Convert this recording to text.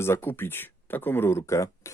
Zakupić taką rurkę.